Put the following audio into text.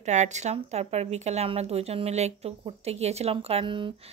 Tired ছিলাম। তারপর বিকালে আমরা দুজন মিলে একটু ঘুরতে গিয়েছিলাম, কারণ